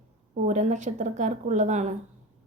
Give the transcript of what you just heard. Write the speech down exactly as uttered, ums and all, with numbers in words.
Pooram നക്ഷത്രക്കാർക്കുള്ളതാണ്.